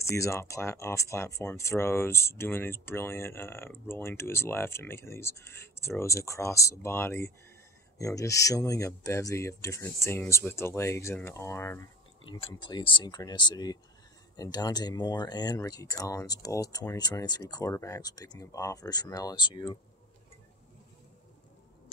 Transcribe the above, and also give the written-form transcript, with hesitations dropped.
These off-platform throws, doing these brilliant rolling to his left and making these throws across the body. You know, just showing a bevy of different things with the legs and the arm in complete synchronicity. And Dante Moore and Rickie Collins, both 2023 quarterbacks, picking up offers from LSU.